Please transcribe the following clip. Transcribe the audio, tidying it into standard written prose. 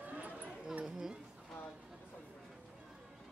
Mm-hmm.